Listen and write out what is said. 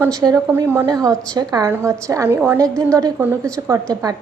সেরকমই মনে হচ্ছে, কারণ হচ্ছে আমি অনেক দিন ধরে কোনো কিছু করতে পারছি।